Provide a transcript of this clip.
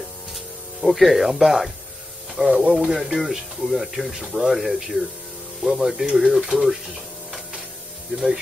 Okay, I'm back. All right, what we're going to do is we're going to tune some broadheads here. What I'm going to do here first is you make